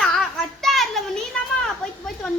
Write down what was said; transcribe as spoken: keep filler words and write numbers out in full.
அத்தா இல்ல, நீ தாம்மா போயிட்டு போயிட்டு வந்து.